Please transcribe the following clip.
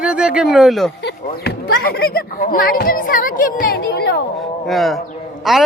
দিয়ে কেমনে হইলো? মাটি টাটি সারা কেমনে দিল? হ্যাঁ। আর।